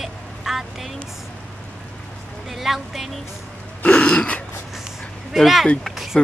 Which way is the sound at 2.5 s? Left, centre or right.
Centre.